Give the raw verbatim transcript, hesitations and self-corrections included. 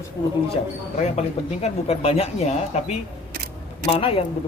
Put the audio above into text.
Sepuluh tulisan. Karena yang paling penting kan bukan banyaknya, tapi mana yang betul.